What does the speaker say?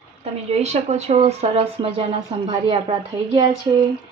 તમે જોઈ શકો છો, સરસ મજાના સંભારિયા આપણા થઈ ગયા છે.